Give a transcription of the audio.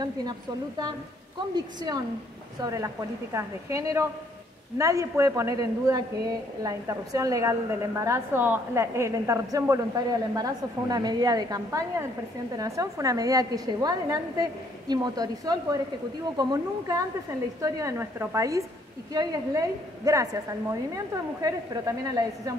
Tiene absoluta convicción sobre las políticas de género. Nadie puede poner en duda que la interrupción legal del embarazo, la interrupción voluntaria del embarazo fue una medida de campaña del presidente de la Nación, fue una medida que llevó adelante y motorizó el Poder Ejecutivo como nunca antes en la historia de nuestro país y que hoy es ley gracias al movimiento de mujeres, pero también a la decisión.